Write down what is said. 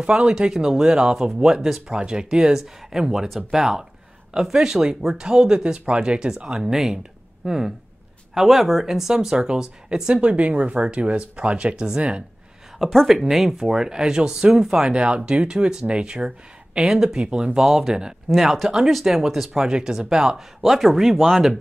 We're finally taking the lid off of what this project is and what it's about. Officially, we're told that this project is unnamed. However, in some circles, it's simply being referred to as Project Zen. A perfect name for it, as you'll soon find out due to its nature and the people involved in it. Now, to understand what this project is about, we'll have to rewind a